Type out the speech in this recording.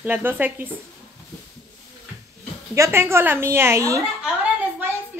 Las 2X. Yo tengo la mía ahí. Ahora les voy a explicar.